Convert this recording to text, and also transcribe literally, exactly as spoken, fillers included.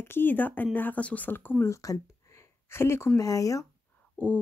اكيدة انها غتوصلكم للقلب. خليكم معايا.